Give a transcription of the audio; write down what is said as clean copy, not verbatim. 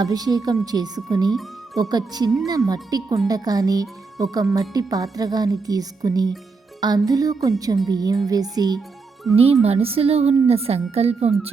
అభిషేకం చేసుకుని ఒక చిన్న మట్టి కుండ కానీ ఒక మట్టి పాత్ర కానీ తీసుకుని అందులో కొంచెం బియ్యం వేసి నీ మనసులో ఉన్న సంకల్పం.